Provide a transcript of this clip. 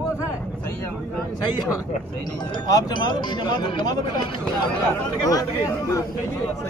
सही है। आप जमा दो, जमा दो, जमा दो बेटा।